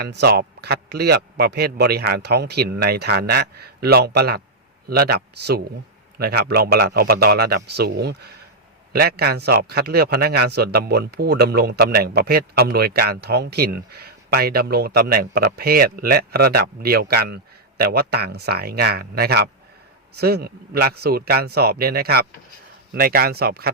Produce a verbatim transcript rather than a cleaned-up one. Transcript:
สอบคัดเลือกประเภทบริหารท้องถิ่นในฐานะรองปลัดระดับสูงนะครับรองปลัดอบตระดับสูง และการสอบคัดเลือกพนักงานส่วนตำบลผู้ดำรงตำแหน่งประเภทอำนวยการท้องถิ่น ไปดำรงตำแหน่งประเภทและระดับเดียวกัน แต่ว่าต่างสายงานนะครับ ซึ่งหลักสูตรการสอบเนี่ยนะครับ ในการสอบคัด